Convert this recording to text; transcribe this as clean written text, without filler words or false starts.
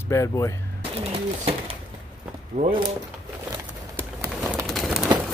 Bad boy. Use Royal Oak.